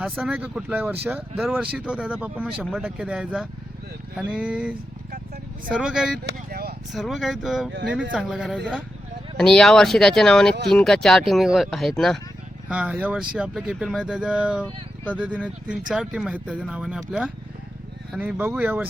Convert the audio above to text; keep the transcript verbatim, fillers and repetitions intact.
असं नाही का कुठल्याही वर्ष, दरवर्षी तो त्याचा परफॉर्मन्स शंभर टक्के द्यायचा आणि सर्व काही सर्व काही तो नेहमीच चांगला करायचा. आणि या वर्षी त्याच्या नावाने तीन का चार टीम आहेत ना? हां, यावर्षी आपल्या के पी एलमध्ये त्याच्या पद्धतीने तीन चार टीम आहेत त्याच्या नावाने आपल्या आणि बघू यावर्षी.